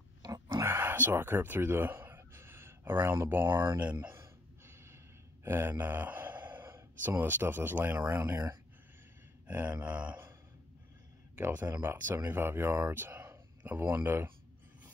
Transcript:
So I crept through around the barn and some of the stuff that's laying around here, and got within about 75 yards of one doe.